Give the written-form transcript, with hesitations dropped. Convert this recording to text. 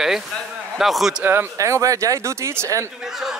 Oké. Nou goed, Engelbert, jij doet iets en...